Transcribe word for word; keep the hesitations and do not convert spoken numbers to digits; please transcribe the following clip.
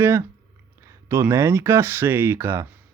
Тоненька шийка.